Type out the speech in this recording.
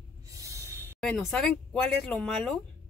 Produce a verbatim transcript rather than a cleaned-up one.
Bueno, ¿saben cuál es lo malo?